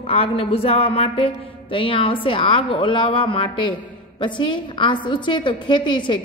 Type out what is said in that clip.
આગને બુઝાવવા માટે, તો અહીંયા આવશે આગ ઓલાવવા માટે. પછી આ શું છે? તો ખેતી છે.